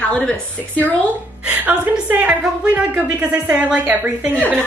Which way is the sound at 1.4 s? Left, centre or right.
Right.